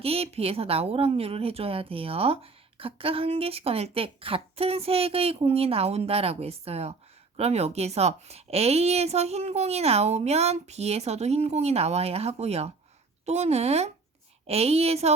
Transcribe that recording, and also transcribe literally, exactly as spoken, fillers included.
B에서 나올 확률을 해줘야 돼요. 각각 한 개씩 꺼낼 때 같은 색의 공이 나온다라고 했어요. 그럼 여기에서 A에서 흰 공이 나오면 B에서도 흰 공이 나와야 하고요. 또는 A에서